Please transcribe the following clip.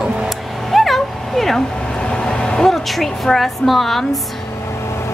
You know, a little treat for us moms.